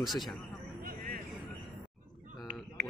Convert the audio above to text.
4强。我。